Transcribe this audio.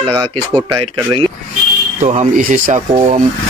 लगा के इसको टाइट कर देंगे। तो हम इस हिस्सा को हम